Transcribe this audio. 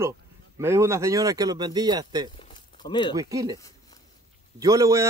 Me dijo una señora que los vendía, Comida. Güisquiles. Yo le voy a